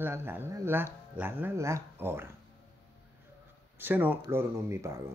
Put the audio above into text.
La la la la la la la ora. Se no loro non mi pagano.